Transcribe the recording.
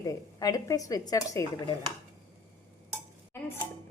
அடுப்பை ஸ்விட்ச் ஆஃப் செய்து விடலாம். ஃப்ரெண்ட்ஸ்.